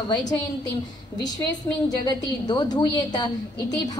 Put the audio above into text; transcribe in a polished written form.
वैजयन्तीं विश्वेस्मिन् जगति दोधूयेत इति।